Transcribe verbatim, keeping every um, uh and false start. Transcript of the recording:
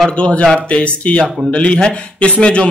दो हज़ार तेईस की यह कुंडली है। इसमें जो